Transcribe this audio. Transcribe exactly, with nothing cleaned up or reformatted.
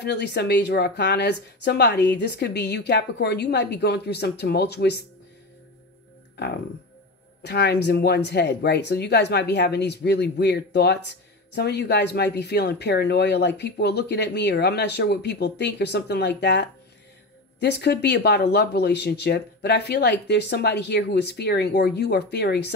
Definitely some major arcanas. Somebody, this could be you, Capricorn. You might be going through some tumultuous um, times in one's head, right? So you guys might be having these really weird thoughts. Some of you guys might be feeling paranoia, like people are looking at me, or I'm not sure what people think, or something like that. This could be about a love relationship, but I feel like there's somebody here who is fearing, or you are fearing.